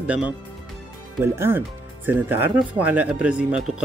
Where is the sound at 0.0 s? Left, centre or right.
Centre.